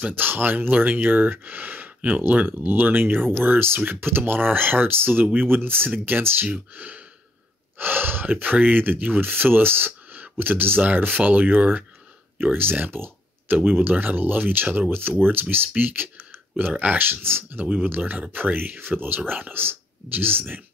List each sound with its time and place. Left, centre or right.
0.1 s speech: right
15.8 s typing: right
16.9 s speech: right